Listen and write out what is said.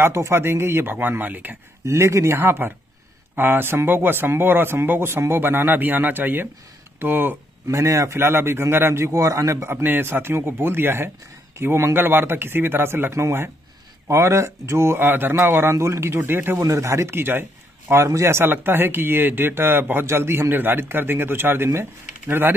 तोहफा देंगे ये भगवान मालिक है। लेकिन यहाँ पर संभव को असंभव और असंभव को संभव बनाना भी आना चाहिए। तो मैंने फिलहाल अभी गंगाराम जी को और अन्य अपने साथियों को बोल दिया है कि वो मंगलवार तक किसी भी तरह से लखनऊ आए और जो धरना और आंदोलन की जो डेट है वो निर्धारित की जाए। और मुझे ऐसा लगता है कि ये डेट बहुत जल्दी हम निर्धारित कर देंगे, 2-4 दिन में निर्धारित।